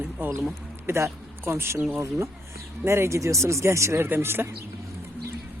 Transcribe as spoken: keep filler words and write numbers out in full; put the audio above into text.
Oğlumu. Bir de komşunun oğlunu. Nereye gidiyorsunuz gençler demişler.